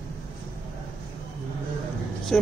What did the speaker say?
ସେ।